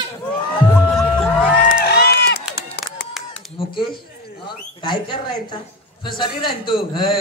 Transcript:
मुकेश, काय कर रहा था? फसाडी राहतो.